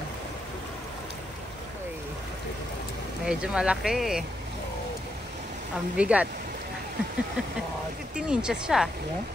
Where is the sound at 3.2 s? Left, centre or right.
Centre.